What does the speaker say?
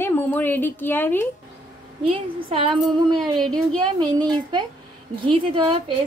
Momo ready किया है अभी। ये सारा मोमो मेरा रेडी हो गया है। मैंने इस पर घी से थोड़ा।